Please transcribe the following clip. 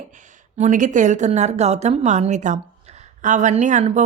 మునిగి తేలుతున్నారు గౌతమ్, మాన్విత. అవన్నీ అనుభవం.